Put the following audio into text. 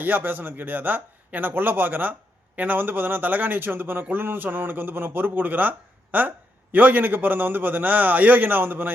ஐயா பேசுனது கிடையாதா? என்னை கொல்ல பார்க்குறான், என்னை வந்து பார்த்தீங்கன்னா தலகாணி வச்சு வந்து பார்த்தீங்கன்னா கொல்லணும்னு சொன்னவனுக்கு வந்து பார்த்தீங்கன்னா பொறுப்பு கொடுக்குறான். யோகியனுக்கு பிறந்த வந்து பார்த்தீங்கன்னா அயோக்கியனா வந்து பார்த்தீங்கன்னா.